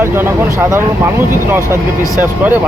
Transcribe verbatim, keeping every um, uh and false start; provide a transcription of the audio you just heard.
জনগণ, সাধারণ মানুষ যদি নওশাদকে বিশ্বাস করে।